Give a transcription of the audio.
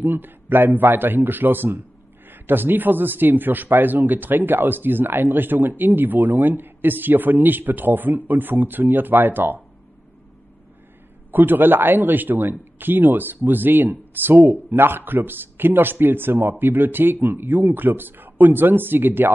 Bleiben weiterhin geschlossen. Das Liefersystem für Speisen und Getränke aus diesen Einrichtungen in die Wohnungen ist hiervon nicht betroffen und funktioniert weiter. Kulturelle Einrichtungen, Kinos, Museen, Zoo, Nachtclubs, Kinderspielzimmer, Bibliotheken, Jugendclubs und sonstige derartigen